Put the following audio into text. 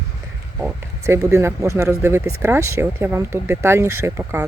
От, цей будинок можна роздивитись краще, от я вам тут детальніше і показую.